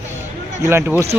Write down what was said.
ఇలాంటి వస్తువులు.